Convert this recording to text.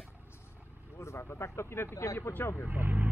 Kurwa, to tak to kinetykiem nie pociągniesz.